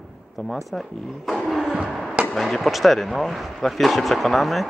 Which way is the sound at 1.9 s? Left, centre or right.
Centre.